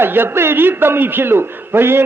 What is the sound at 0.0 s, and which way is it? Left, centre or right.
A man's voice, right.